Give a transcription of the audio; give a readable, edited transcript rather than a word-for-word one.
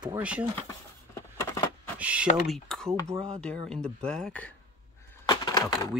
Porsche. Shelby Cobra there in the back. Okay, we